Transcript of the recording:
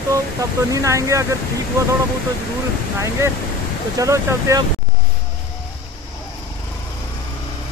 तो तब तो नहीं नहाएंगे, अगर ठीक हुआ थोड़ा बहुत तो जरूर नहाएंगे। तो चलो चलते हैं अब।